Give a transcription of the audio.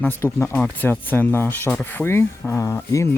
Наступна акція — це на шарфи і